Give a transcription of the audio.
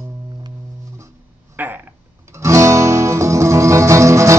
Add.